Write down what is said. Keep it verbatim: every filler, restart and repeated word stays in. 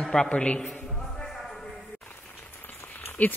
Properly. It's